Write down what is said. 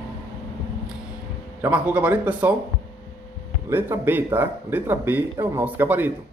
Já marcou o gabarito, pessoal? Letra B, tá? Letra B é o nosso gabarito.